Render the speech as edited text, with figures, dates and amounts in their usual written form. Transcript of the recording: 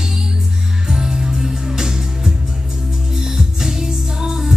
Please don't.